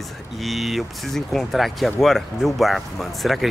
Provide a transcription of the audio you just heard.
E eu preciso encontrar aqui agora meu barco, mano. Será que a